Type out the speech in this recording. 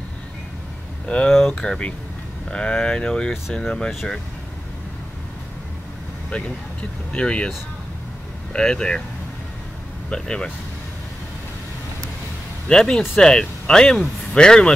Oh, Kirby. I know you're sitting on my shirt. If I can get there he is. Right there. But anyway. That being said, I am very much